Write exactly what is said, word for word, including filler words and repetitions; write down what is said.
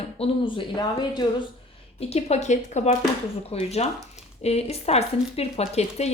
Unumuzu ilave ediyoruz. iki paket kabartma tozu koyacağım. E, isterseniz bir pakette.